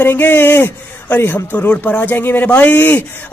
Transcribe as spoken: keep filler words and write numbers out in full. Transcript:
करेंगे? अरे हम तो रोड पर आ जाएंगे मेरे भाई।